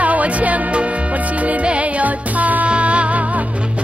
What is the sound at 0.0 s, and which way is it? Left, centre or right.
Music, right.